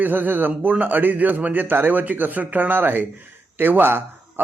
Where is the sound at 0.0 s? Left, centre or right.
Right.